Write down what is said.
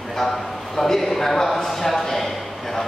นะครับ เราเรียกตรงนั้นว่า position air นะครับ